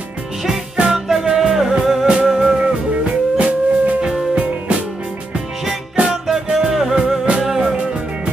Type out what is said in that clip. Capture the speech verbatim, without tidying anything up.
Here come the girl. Here come the girl.